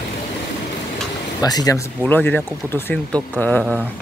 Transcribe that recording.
Masih jam 10, jadi aku putusin untuk ke